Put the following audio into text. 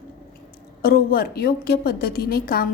Rover योग्य पद्धतीने काम.